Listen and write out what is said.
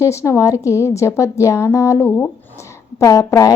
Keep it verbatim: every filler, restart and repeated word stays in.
చేసిన వారికి జప ధ్యానాలు ప్రా.